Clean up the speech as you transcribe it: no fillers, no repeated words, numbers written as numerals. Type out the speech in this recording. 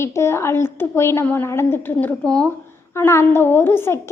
அலுத்து போய் நம்ம நடந்துகிட்டு இருந்திருப்போம். ஆனால் அந்த ஒரு.